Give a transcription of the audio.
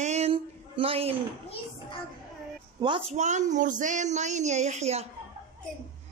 Than 9? What's 1 more than 9 يا يحيى؟ 10.